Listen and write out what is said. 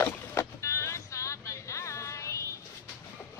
Sa balay.